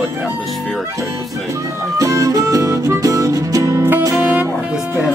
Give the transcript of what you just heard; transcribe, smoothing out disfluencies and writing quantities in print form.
Atmospheric type of thing. This band.